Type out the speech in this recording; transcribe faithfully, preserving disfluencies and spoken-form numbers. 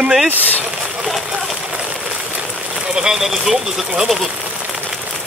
Is. Maar we gaan naar de zon, dus dat komt helemaal goed.